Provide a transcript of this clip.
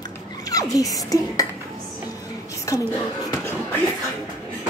They stink. He's coming out. He's coming.